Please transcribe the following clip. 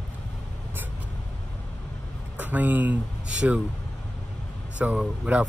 Clean shoe. So without